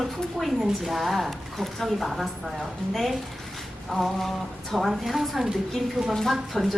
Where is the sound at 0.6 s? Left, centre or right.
Centre.